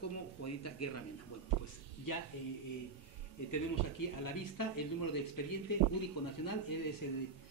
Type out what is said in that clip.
Como Juanita Guerra Mena. Bueno, pues ya tenemos aquí a la vista el número de expediente único nacional, es el